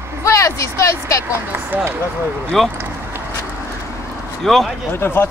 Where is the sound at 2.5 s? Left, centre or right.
Centre.